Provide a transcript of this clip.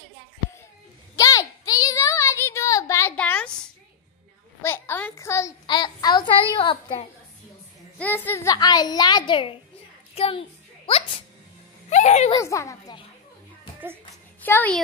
Guys, do you know how to do a bad dance? Wait, I'll tell you up there. This is our ladder. Come, what? What's that up there? Just show you.